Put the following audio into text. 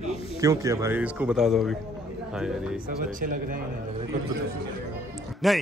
क्यों किया भाई, इसको बता दो अभी। हाँ यार ये सब अच्छे लग रहे हैं, खुद बताएंगे। नहीं।